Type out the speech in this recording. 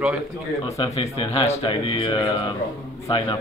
Bra helt enkelt. Och sen finns det en hashtag, det är ju sign up.